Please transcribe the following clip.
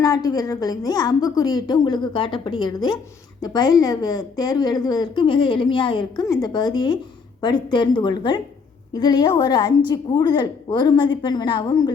நாட்டு வீரர்களுக்கு அம்பு குறியீட்டு உங்களுக்கு காட்டப்படுகிறது. இந்த பயில் தேர்வு எழுதுவதற்கு மிக எளிமையாக இருக்கும். இந்த பகுதியை படித்து தெரிந்து கொள்கள். இதிலேயே ஒரு 5 கூடுதல் ஒரு மதிப்பெண் வினாவும் உங்களுக்கு.